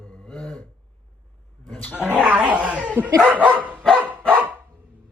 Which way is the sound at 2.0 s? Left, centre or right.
Right.